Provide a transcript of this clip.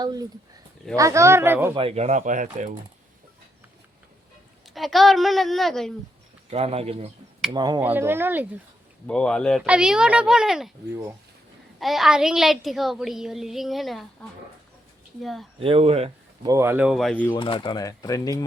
આવું લીધું. આ કવર એવા ઘણી પાસે હો ભાઈ, ઘણા પાસે છે એવું. આ કવર મને જ ના ગમ્યું. કા ના ગમ્યું? એમાં શું વાંધો? એટલે મેં ન લીધું. બહુ હાલે. આ વિવો નો ફોન હે ને? વિવો. આ રિંગ લાઇટ થી ખબર પડી ગઈ, ઓલી રિંગ હે ને આ. જો. એવું હે, બહુ હાલે હો ભાઈ વિવો ના ટણે ટ્રેન્ડિંગ.